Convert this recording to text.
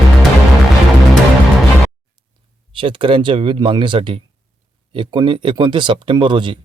शेतकऱ्यांच्या विविध मागणीसाठी 29 सप्टेंबर रोजी.